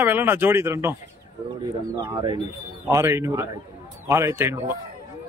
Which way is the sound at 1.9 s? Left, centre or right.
Centre.